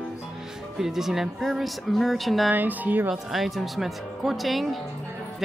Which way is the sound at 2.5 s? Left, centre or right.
Right.